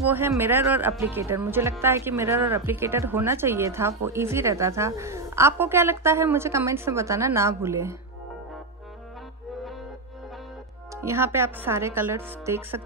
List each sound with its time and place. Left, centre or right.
0.1 s speech: centre
11.0 s speech: centre